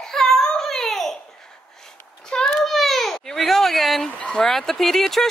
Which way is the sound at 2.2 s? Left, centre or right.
Centre.